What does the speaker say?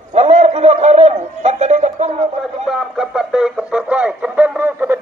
Nalor ki dohkha rim bad ka dei ka pung ruh ka jingbam ka pat dei ka por khwai. Kim don ruh kiba.